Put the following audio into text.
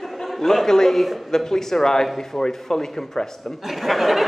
Luckily, the police arrived before he'd fully compressed them.